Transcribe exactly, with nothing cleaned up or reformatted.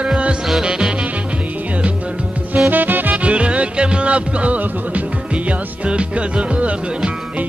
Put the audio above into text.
እየፈረሰ ብርቅም ናፍቆት እያስተከዘኝ።